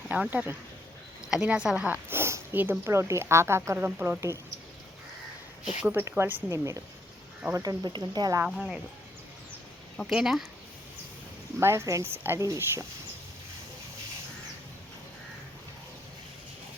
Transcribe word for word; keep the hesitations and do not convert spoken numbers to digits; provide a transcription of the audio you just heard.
ఏమంటారు? అది నా సలహా. ఈ దుంపలోటి, ఆ కాకర దుంపలోటి ఎక్కువ పెట్టుకోవాల్సిందే మీరు. ఒకటి రెండు పెట్టుకుంటే లాభం లేదు. ఓకేనా? బాయ్ ఫ్రెండ్స్, అది విషయం.